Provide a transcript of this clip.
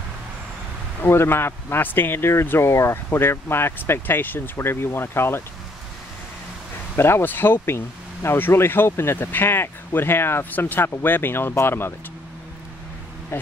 Whether my standards or whatever, my expectations, whatever you want to call it. But I was really hoping that the pack would have some type of webbing on the bottom of it.